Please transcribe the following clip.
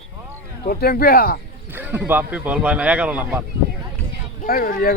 তোর ট্যাঙ্ক বেহা। বাপি বল পায় না, 11 নাম্বার।